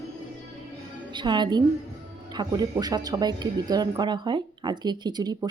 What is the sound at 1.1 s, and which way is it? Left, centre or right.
A woman's voice, centre.